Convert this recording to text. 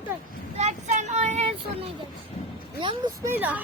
Bırak sen o en sona geç. Yalnız beyler.